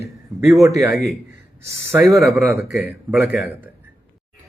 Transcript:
BOT ಆಗಿ cyber ಅಪರಾಧಕ್ಕೆ ಬಳಕೆ ಆಗುತ್ತೆ.